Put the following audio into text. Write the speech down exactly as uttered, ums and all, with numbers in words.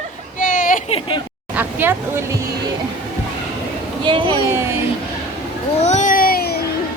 Yay! Akyat uli. Yay! Uy.